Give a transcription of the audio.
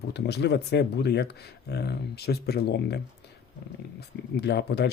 Бути. Можливо, це буде як щось переломне для подальшого.